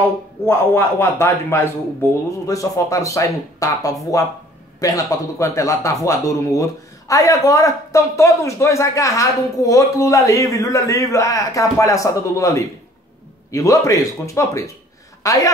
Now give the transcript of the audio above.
O Haddad mais o Boulos, os dois só faltaram sair no tapa, voar perna pra tudo quanto é lado, dar voador um no outro. Aí agora estão todos os dois agarrados um com o outro, Lula livre, Lula livre, aquela palhaçada do Lula livre. E Lula preso, continua preso. Aí